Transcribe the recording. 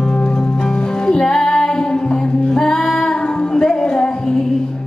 Lying in my bed, I hear.